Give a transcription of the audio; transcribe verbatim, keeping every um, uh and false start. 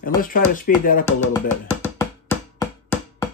And let's try to speed that up a little bit.